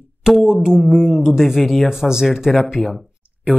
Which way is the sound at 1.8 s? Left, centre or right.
Centre.